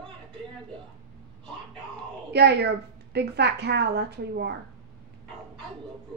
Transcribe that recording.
Not a panda. Hot dog! Yeah, you're a big fat cow. That's what you are. I love.